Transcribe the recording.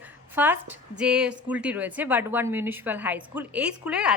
First যে স্কুলটি রয়েছে বার্ডওয়ান municipal high school, এই স্কুলের।